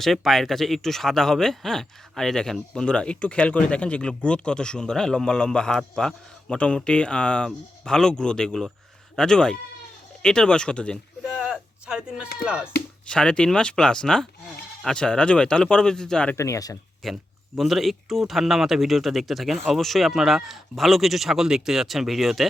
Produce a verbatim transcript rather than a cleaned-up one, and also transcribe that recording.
সে পায়ের কাছে একটু সাদা হবে। হ্যাঁ, আর এই দেখেন বন্ধুরা, একটু খেয়াল করে দেখেন যেগুলো গ্রোথ কত সুন্দর। হ্যাঁ, লম্বা লম্বা হাত পা, মোটামুটি ভালো গ্রোথ এগুলোর। রাজু ভাই, এটার বয়স কতদিন? এটা সাড়ে তিন মাস প্লাস। সাড়ে তিন মাস প্লাস না? হ্যাঁ। আচ্ছা রাজু ভাই, তাহলে পরবর্তীতে আরেকটা নিয়ে আসেন। দেখেন বন্ধুরা, একটু ঠান্ডা মাথায় ভিডিওটা দেখতে থাকেন, অবশ্যই আপনারা ভালো কিছু ছাগল দেখতে যাচ্ছেন ভিডিওতে।